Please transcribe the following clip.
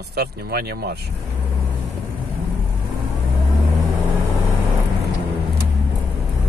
Старт, внимание, марш.